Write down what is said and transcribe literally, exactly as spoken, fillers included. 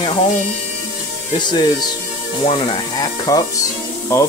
At home, this is one and a half cups of